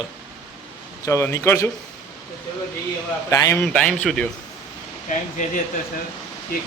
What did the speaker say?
ચલો, નીકળશું. તો ચલો જઈએ હવે આપણે. ટાઈમ શું થયો? ટાઈમ છે અત્યારે સર.